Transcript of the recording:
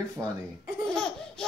You're funny.